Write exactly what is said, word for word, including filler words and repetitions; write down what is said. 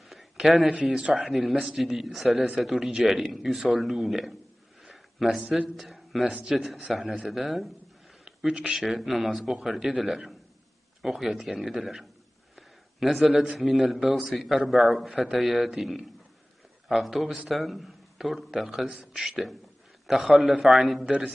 Kana fi sahnil masjidi salasatu rijalin yusalluna. Masjid masjid sahnasida uch kishi namoz o'qir edilar, o'qiyotgan edilar. Nazalat minal basi arba'u fatayatin. Avtobusdan to'rtta qiz tushdi. Takhallafa anid.